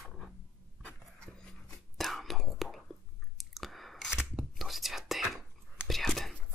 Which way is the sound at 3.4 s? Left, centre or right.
Centre.